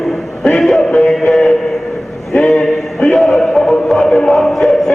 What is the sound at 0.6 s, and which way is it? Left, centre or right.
Speech, centre.